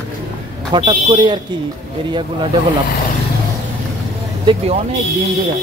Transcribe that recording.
হঠাৎ করে আর কি এরিয়াগুলো ডেভেলপ হয়। দেখবি অনেক দিন ধরে।